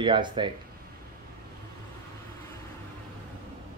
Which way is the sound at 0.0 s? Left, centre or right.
Right.